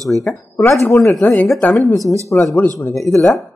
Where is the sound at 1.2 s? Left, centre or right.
Left.